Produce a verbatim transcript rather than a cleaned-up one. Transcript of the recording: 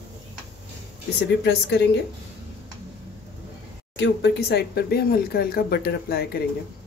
इसे भी प्रेस करेंगे। इसके ऊपर की साइड पर भी हम हल्का हल्का बटर अप्लाई करेंगे।